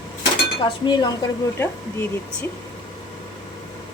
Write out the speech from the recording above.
কাশ্মীরি লঙ্কার গুঁড়োটা দিয়ে দিচ্ছি।